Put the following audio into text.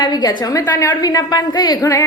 આવી ગયા છે. અમે તો આને અળવીના પાન કહીએ, ઘણા.